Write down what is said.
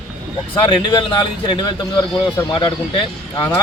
ఒకసారి 2004 నుంచి 2009 వరకు కూడా ఒకసారి మాట్లాడుకుంటే ఆనాడు.